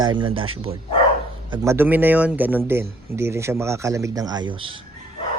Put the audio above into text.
Ilalim ng dashboard. Pag madumi na yon, ganun din. Hindi rin siya makakalamig ng ayos.